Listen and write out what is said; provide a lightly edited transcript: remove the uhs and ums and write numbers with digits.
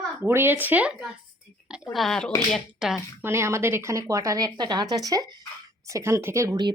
গুঁড়িয়েছে। আর ওই একটা মানে আমাদের এখানে কোয়ার্টারে একটা গাছ আছে, সেখান থেকে গুঁড়িয়ে।